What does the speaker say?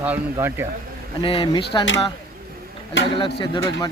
થાળ ગાંઠિયા. અને મિષ્ટાનમાં અલગ અલગ છે દરરોજ માટે.